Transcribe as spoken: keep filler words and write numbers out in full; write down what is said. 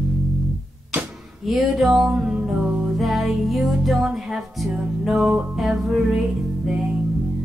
You don't know that you don't have to know everything.